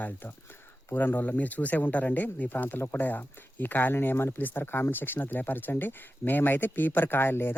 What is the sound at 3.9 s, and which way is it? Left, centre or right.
Speech, left.